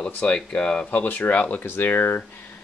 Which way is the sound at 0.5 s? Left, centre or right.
Centre.